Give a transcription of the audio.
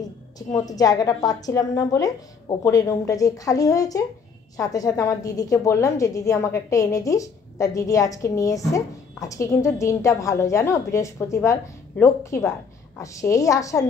ঠিকমতো জায়গাটা পাচ্ছিলাম না বলে ওপরে রুমটা যে খালি হয়েছে, সাথে সাথে আমার দিদিকে বললাম যে দিদি আমাকে একটা এনে দিস. তা দিদি আজকে নিয়ে এসছে। আজকে কিন্তু দিনটা ভালো জানো, বৃহস্পতিবার, লক্ষ্মীবার। আর সেই আশা।